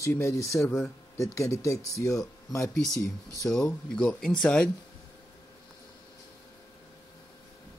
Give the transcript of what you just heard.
Media server that can detect your my PC. So you go inside.